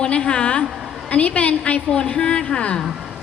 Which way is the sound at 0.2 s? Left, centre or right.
Left.